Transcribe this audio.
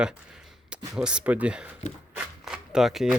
Господи. Так, і.